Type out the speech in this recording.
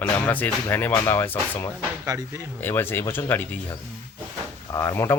মানে আমরা সেহেতু ভ্যানে বাঁধা হয় সবসময়, গাড়িতেই হবে। এবছর গাড়িতেই হবে। আর মোটামুটি।